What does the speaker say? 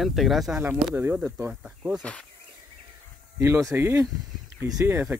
Gracias al amor de Dios de todas estas cosas. Y lo seguí. Y sí, efectivamente.